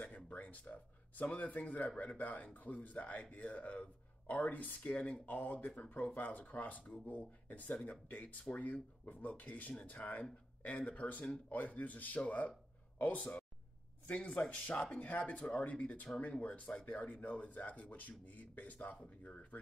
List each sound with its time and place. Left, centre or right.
0.1 s speech: left
4.8 s speech: left